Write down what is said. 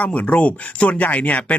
90,000 รูป ส่วนใหญ่เนี่ยเป็น